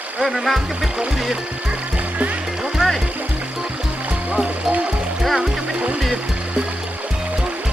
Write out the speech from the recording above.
เออนั่นนะมันจะเป็นผงดี ลงเลย เออมันจะเป็นผงดี